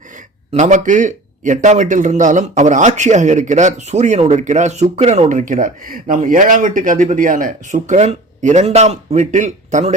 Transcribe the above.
நமக்கு 8ஆம் வீட்டில் இருந்தாலும் அவர் ஆட்சியாக இருக்கிறார், சூரியனோடு இருக்கிறார், சுக்கிரனோடு இருக்கிறார். நம் 7ஆம் வீட்டுக்கு அதிபதியான சுக்கிரன் 2ஆம் வீட்டில் தன்னுடைய